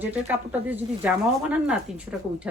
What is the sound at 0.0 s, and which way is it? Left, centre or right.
Speech, centre.